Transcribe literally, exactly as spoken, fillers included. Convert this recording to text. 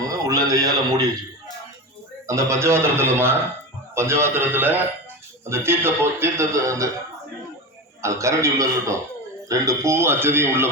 உள்ளங்கையால மூடி வச்சுக்கோ. அந்த பஞ்சவாத்திரத்துலமா, பஞ்சவாத்திரத்துல அந்த தீர்த்த போ தீர்த்தத்தை அந்த அது கரண்டி உள்ள இருக்கட்டும். ரெண்டு பூவும் அச்சதையும் உள்ள.